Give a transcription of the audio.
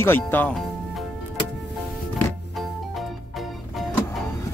가 있다.